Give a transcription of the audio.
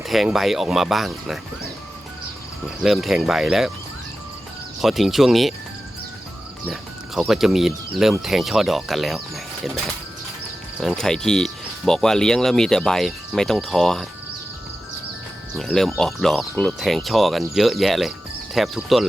แทงใบออกมาบ้างนะ เริ่มแทงใบแล้ว พอถึงช่วงนี้ นะเขาก็จะมีเริ่มแทงช่อดอกกันแล้วนะเห็นไหมฮะ งั้นใครที่บอกว่าเลี้ยงแล้วมีแต่ใบไม่ต้องท้อ เนี่ยเริ่มออกดอกเริ่มแทงช่อกันเยอะแยะเลยแทบทุกต้น